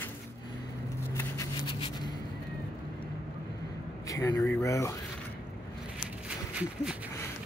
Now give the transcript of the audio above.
Cannery Row.